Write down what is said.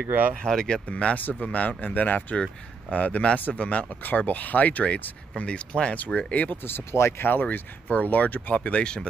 Figure out how to get the massive amount, and then after the massive amount of carbohydrates from these plants, we're able to supply calories for a larger population. But